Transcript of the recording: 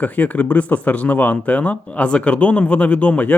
Як ребриста стержнева антена, а за кордоном вона відома як